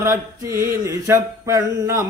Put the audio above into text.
നിശപ്പെണ്ണ.